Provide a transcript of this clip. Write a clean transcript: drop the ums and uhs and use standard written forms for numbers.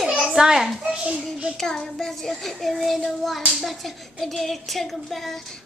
Zion. Some people talk about you, and in the water about you, and then talk about.